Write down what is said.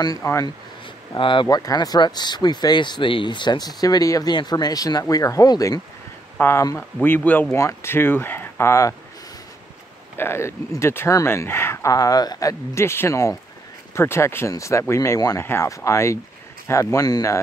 on what kind of threats we face, the sensitivity of the information that we are holding, we will want to determine additional protections that we may want to have. I had one